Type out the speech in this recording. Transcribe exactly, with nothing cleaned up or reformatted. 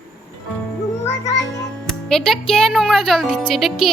এটা কে নোংরা জল দিচ্ছে? এটা কে?